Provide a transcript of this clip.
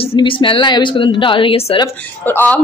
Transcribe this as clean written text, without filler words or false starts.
जितनी भी स्मेल आए, अभी इसको अंदर डाल रही है सर्फ। और आप।